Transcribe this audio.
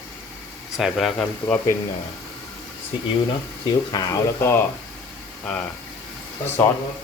ใส่ไปแล้วครับก็เป็น ซีอิ๊วเนาะซีอิ๊วขาวแล้วก็ ซอส